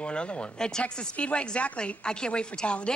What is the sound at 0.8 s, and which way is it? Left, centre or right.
A woman's voice, left.